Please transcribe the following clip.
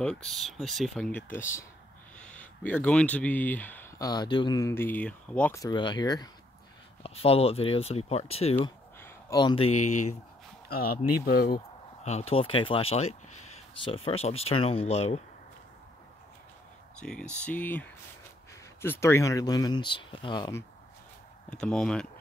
Folks, let's see if I can get this. We are going to be doing the walkthrough out here. A follow-up video, this will be part 2 on the Nebo 12K flashlight. So first I'll just turn it on low. So you can see this is 300 lumens at the moment.